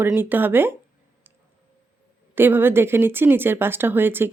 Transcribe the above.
করে নিতে হবে। তো এইভাবে দেখে নিচ্ছি নিচের পাশটা হয়েছে।